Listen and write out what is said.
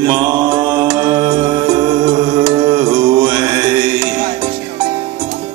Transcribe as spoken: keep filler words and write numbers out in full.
My way.